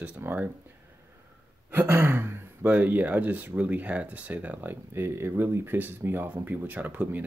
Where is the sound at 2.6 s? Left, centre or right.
Right.